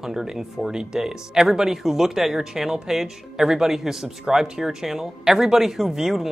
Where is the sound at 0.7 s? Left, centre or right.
Right.